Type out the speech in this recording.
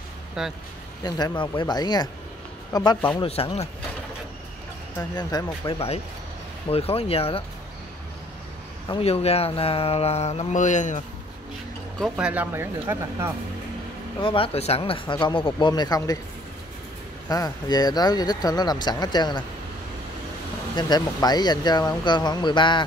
Đây, nhân thể 177 nha. Có bát bỏng rồi sẵn nè. Đây, nhân thể 177 10 khối giờ đó. Không vô ra là 50 nè. Cốt 25 là gắn được hết nè, không? Nó có bát rồi sẵn nè, mà con mua cục bơm này không đi. À, về đó vô đích thôi, nó làm sẵn hết trơn rồi nè. Nhân thể 17 dành cho động cơ khoảng 13.